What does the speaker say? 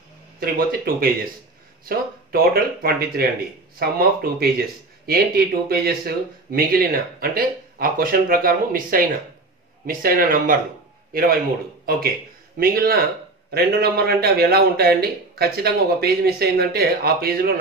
3 పోతే 2 pages. So total 23 అండి. Some of 2 pages. ఏంటి 2 పేజెస్? మిగిలిన అంటే ఆ క్వశ్చన్ ప్రకారము మిస్ అయిన నంబర్లు 23. ఓకే, మిగిలిన 2 నంబర్లు అంటే అవి ఎలా ఉంటాయండి? ఖచ్చితంగా ఒక పేజ్ మిస్ అయిందంటే ఆ పేజీలో